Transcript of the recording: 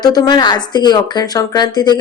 তো তোমার আজ থেকে অক্ষয়ণ সংক্রান্তি থেকে।